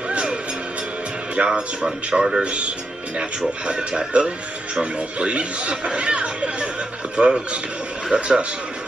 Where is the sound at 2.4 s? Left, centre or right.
Right.